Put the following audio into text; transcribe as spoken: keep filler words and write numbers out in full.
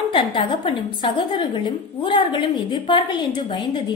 தன் தகப்பனும் சகோதரர்களும் ஊரார்களும் எதிர்ப்பார்கள் என்று பயந்ததினால்.